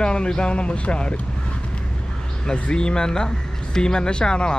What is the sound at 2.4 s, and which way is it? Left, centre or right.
Speech, left.